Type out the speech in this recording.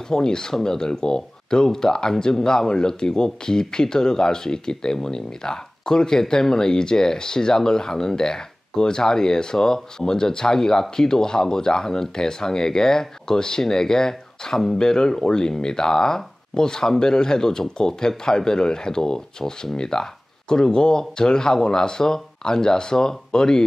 혼이 스며들고 더욱더 안정감을 느끼고 깊이 들어갈 수 있기 때문입니다. 그렇게 되면 이제 시작을 하는데 그 자리에서 먼저 자기가 기도하고자 하는 대상에게, 그 신에게 삼배를 올립니다. 뭐 삼배를 해도 좋고 108배를 해도 좋습니다. 그리고 절하고 나서 앉아서 머리